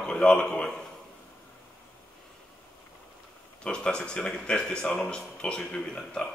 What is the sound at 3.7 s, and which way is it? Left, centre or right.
A man's voice, centre.